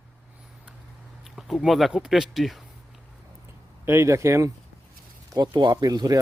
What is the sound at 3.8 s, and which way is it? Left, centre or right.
Speech, right.